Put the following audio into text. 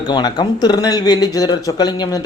வணக்கம். திருநெல்வேலி ஜோதிடர் சொக்கலிங்கம்.